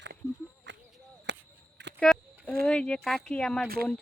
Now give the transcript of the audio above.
ওই যে কাকি আমার বোন।